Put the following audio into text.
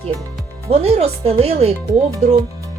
Вони розстелили ковдру.